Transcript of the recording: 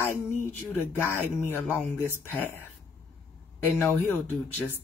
I need you to guide me along this path. And no, he'll do just